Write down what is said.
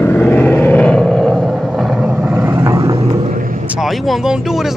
Oh, he wasn't gonna do it as